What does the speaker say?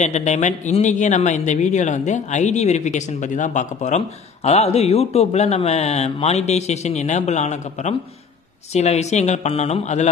Entertainment. இன்றைக்கி நம்ம இந்த வீடியோவில் வந்து ஐடி வெரிஃபிகேஷன் பற்றி தான் பார்க்க போகிறோம். அதாவது யூடியூப்பில் நம்ம மானிட்டைசேஷன் எனேபிள் ஆனதுக்கப்புறம் சில விஷயங்கள் பண்ணணும். அதில்